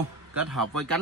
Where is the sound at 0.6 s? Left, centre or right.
Right.